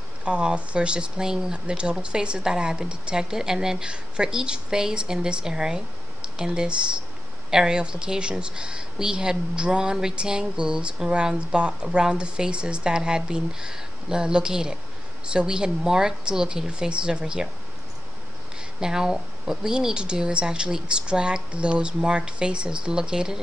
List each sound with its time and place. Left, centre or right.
0.2 s speech: right
18.8 s speech: centre